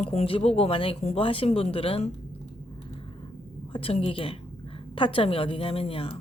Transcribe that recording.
공지 보고 만약에 공부하신 분들은 화천기계 타점이 어디냐면요.